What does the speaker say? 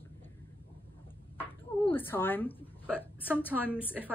Not all the time, but sometimes if